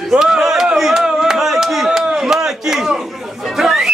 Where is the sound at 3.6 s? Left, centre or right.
Centre.